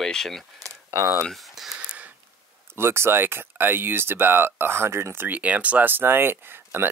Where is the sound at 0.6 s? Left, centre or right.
Right.